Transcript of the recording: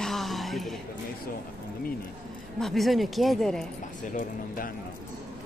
Devi chiedere il permesso a condomini. Ma bisogna chiedere. Ma se loro non danno?